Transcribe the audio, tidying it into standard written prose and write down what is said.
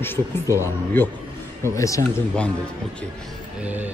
69 dolar mı? Yok. Yok, Ascendant Bundle. Okey.